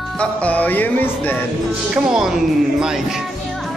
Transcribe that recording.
Uh-oh, you missed it. Come on, Mike.